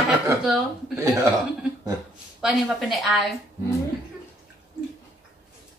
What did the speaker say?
Have to go. Ja. วันนี้มาเป็นไอาย